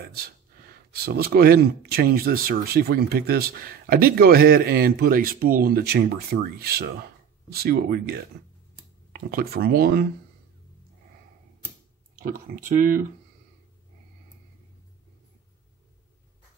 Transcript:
So let's go ahead and change this or see if we can pick this. I did go ahead and put a spool into chamber 3, so let's see what we get. I'll click from 1, click from 2.